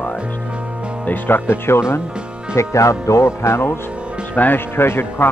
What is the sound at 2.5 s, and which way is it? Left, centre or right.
Speech, left.